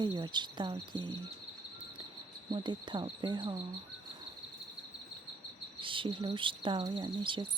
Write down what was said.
Yuav tsis tau ces muaj tej thaum peb ho sib hlub tsis tau yom, nej siab.